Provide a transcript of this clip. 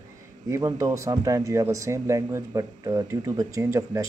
Even though sometimes you have a same language, but due to the change of